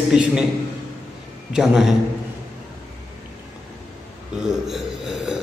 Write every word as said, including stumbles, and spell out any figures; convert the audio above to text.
बीच में जाना है।